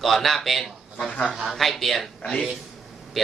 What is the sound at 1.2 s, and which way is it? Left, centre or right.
Speech, centre.